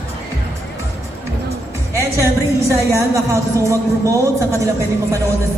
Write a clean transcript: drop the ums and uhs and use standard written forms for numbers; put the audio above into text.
And syempre, Isa, yan, baka gusto mo mag-promote sa kanila pwedeng mapanood na.